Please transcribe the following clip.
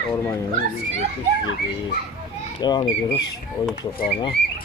Orman yangını 177. Devam ediyoruz oyun sokağına.